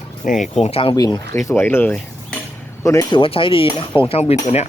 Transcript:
นี่โครงช่างบินสวยๆเลย ตัวนี้ถือว่าใช้ดีนะโครงช่างบินตัวเนี้ย